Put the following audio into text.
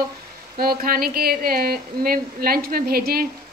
खाने के में लंच में भेजें।